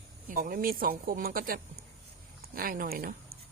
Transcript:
ออกแล้วมีสองคมมันก็จะ ง่ายหน่อยเนาะ